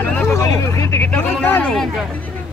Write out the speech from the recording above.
Gente que está con una blanca.